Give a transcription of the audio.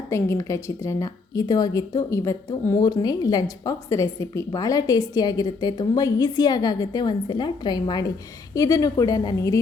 ತೆಂಗಿನಕಾಯಿ ಚಿತ್ರಾನ್ನ. ಇದು ಆಗಿತ್ತು ಇವತ್ತು ಮೂರನೇ lunch box recipe. ಭಾಳ ಟೇಸ್ಟಿಯಾಗಿರುತ್ತೆ, ತುಂಬ ಈಸಿಯಾಗುತ್ತೆ. ಒಂದ್ಸಲ ಟ್ರೈ ಮಾಡಿ. ಇದನ್ನು ಕೂಡ ನಾನು ಈ